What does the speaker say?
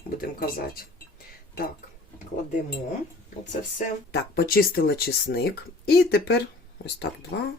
Будемо казати. Так, кладемо оце все. Так, почистила чесник. І тепер ось так два.